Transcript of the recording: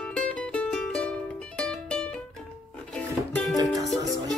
Nehmt euch das, was euch